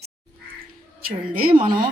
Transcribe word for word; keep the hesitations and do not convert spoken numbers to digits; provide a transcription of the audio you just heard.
చూడండి, మనం.